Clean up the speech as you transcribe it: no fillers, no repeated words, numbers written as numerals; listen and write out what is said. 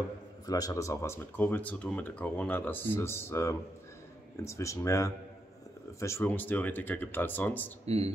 Vielleicht hat das auch was mit Covid zu tun, mit der Corona, dass es inzwischen mehr Verschwörungstheoretiker gibt als sonst.